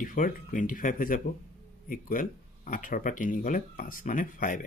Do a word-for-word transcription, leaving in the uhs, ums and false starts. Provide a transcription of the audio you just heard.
Four twenty five হৈ যাব, equal আঠৰ পৰা তিনি গ'লে পাঁচ, মানে ফাইভ।